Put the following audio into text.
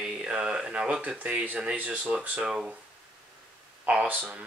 And I looked at these, and these just look so awesome.